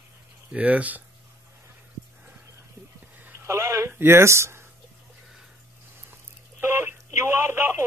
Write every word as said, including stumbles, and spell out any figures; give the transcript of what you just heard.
Yes. Hello? Yes. So you are the